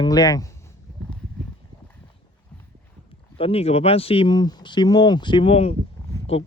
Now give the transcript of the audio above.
แลงๆ ตอนนี้ก็ประมาณ 4 โมง 4 โมง